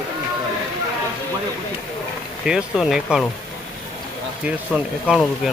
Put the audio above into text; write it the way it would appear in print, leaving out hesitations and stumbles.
1391, 1391 રૂપિયા.